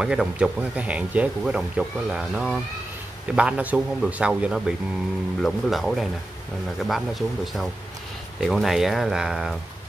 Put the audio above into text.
Cái đồng trục á, cái hạn chế của cái đồng trục á là nó cái bát nó xuống không được sâu, cho nó bị lủng cái lỗ đây nè, nên là cái bát nó xuống được sâu. Thì con này á là.